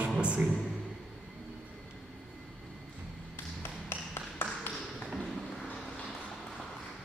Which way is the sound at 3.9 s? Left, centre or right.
Left.